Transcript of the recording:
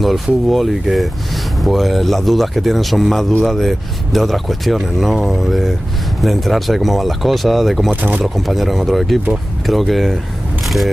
Del fútbol y que pues las dudas que tienen son más dudas de otras cuestiones, ¿no? De enterarse de cómo van las cosas, de cómo están otros compañeros en otros equipos. Creo que